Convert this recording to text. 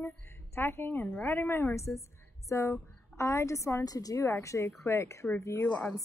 Tacking and riding my horses. So I just wanted to do actually a quick review on